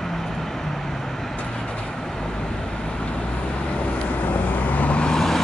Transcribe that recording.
(no speech)